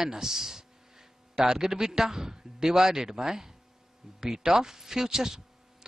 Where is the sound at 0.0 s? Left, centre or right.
Centre.